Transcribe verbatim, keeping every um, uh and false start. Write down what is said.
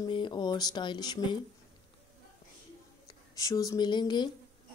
में और स्टाइलिश में शूज़ मिलेंगे।